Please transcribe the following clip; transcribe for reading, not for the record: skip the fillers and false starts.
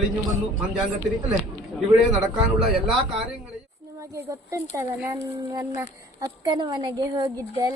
തെളിഞ്ഞു വന്നു പഞ്ചാംഗത്തിന് അല്ലേ? ഇവിടെ നടക്കാനുള്ള എല്ലാ കാര്യങ്ങളെയും. ನಿಮಗೆ ಗೊತ್ತುಂಟಲ್ಲ, ನಾನು ನನ್ನ ಅಕ್ಕನ ಮನೆಗೆ ಹೋಗಿದ್ದೆ.